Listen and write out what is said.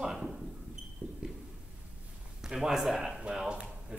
1. And why is that? Well,